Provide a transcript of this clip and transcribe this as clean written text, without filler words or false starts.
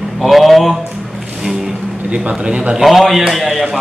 Oh. Nih, jadi baterainya tadi. Oh iya.